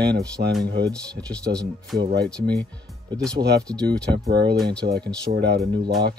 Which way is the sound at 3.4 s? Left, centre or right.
Right.